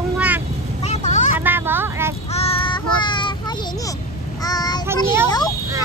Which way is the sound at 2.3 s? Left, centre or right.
Centre.